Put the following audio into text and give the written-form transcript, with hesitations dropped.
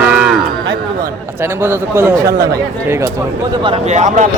521। আচ্ছা, নম্বর যত করলে হবে। ইনশাল্লাহ ভাই। ঠিক আছে, ওকে। আমরা।